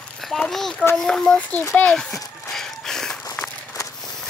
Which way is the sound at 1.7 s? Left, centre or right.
Centre.